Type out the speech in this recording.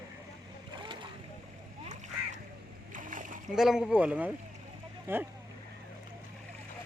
എന്തായാലും നമുക്ക് പോവാമല്ലോ എന്നാൽ. ഏ?